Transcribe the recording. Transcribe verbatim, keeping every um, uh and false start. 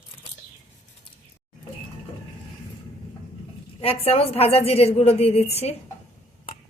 এক চামচ ভাজা জিরের গুঁড়ো দিয়ে দিচ্ছি।